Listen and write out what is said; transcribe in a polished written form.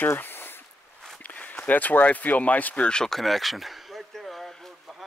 That's where I feel my spiritual connection. Right there, I rode behind.